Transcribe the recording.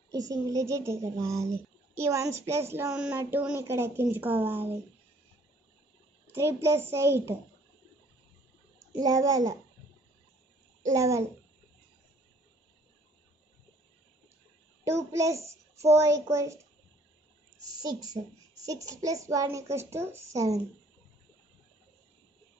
ఈ single digit ఇక్కడ రాయాలి. ఈ వన్స్ ప్లేస్లో ఉన్న 2ని ఇక్కడ ఎక్కించుకోవాలి. 3 plus 8 11 11. 2 plus 4 equals 6. 6 plus 1 equals to 7.